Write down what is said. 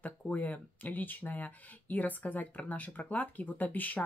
Такое личное и рассказать про наши прокладки. Вот обещаю.